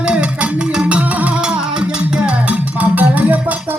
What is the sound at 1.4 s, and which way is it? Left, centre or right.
Music, centre.